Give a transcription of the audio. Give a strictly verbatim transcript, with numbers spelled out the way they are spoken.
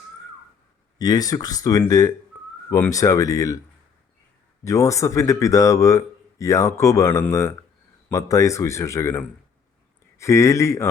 യേശുക്രിസ്തുവിന്റെ വംശാവലിയിൽ ജോസഫിന്റെ പിതാവ് യാക്കോബാണെന്ന് മത്തായി സുവിശേഷകനും ഹേലി.